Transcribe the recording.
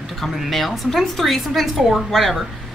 To come in the mail. Sometimes 3, sometimes 4, whatever.